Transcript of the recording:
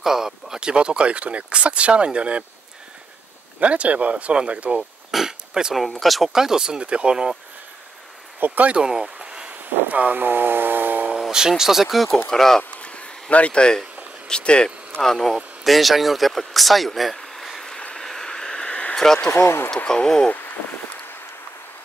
か秋葉とか行くとね、臭くてしゃあないんだよね。慣れちゃえばそうなんだけど、やっぱりその昔北海道住んでて、この北海道の、新千歳空港から成田へ来て、電車に乗るとやっぱり臭いよね。プラットフォームとかを。